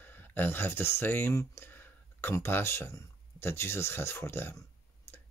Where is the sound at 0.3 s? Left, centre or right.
Left.